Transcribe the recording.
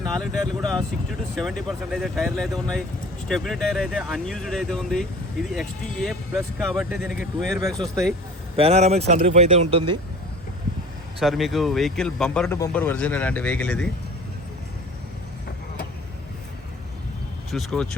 నాలుగు టైర్లు కూడా 60 to 70% అయితే టైర్లు అయితే ఉన్నాయి. స్టెప్నీ టైర్ అయితే అన్యూజ్డ్ అయితే ఉంది. ఇది XTA plus కాబట్టి దీనికి 2 ఎయిర్ బ్యాగ్స్ వస్తాయి. Panoramic sun roof అయితే ఉంటుంది. సార్, మీకు vehicle bumper to bumper original అండి వెహికల్ ఇది, చూసుకోవచ్చు.